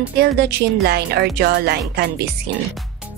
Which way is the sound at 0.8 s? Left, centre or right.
Right.